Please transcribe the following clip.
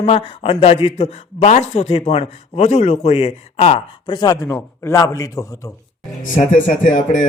અંદાજિત 1200થી પણ વધુ લોકોએ આ પ્રસાદનો લાભ લીધો હતો. સાથે સાથે આપણે.